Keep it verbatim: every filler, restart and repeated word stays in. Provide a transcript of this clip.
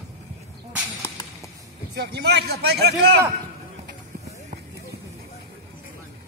Все, внимательно по игрокам!